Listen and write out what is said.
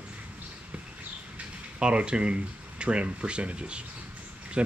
Auto-tune trim percentages.